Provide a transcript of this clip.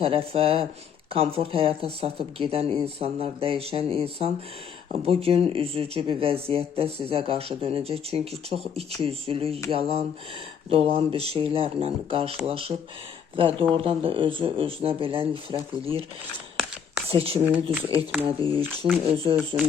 Tərəfə, komfort həyata satıb gedən insanlar, dəyişən insan bugün üzücü bir vəziyyətdə sizə qarşı dönəcək. Çünki çox ikiyüzlülük, yalan, dolan bir şeylərlə qarşılaşıb və doğrudan da özü özünə belə nifrət eləyir. Seçimini düz etmədiyi üçün özü özündən.